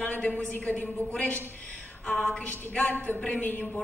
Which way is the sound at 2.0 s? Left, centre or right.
Centre.